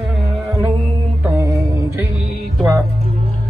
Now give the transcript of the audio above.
Nub toom ntsib tuag.